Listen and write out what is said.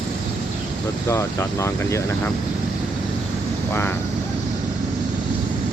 รถก็จอดนอนกันเยอะนะครับ ว่าง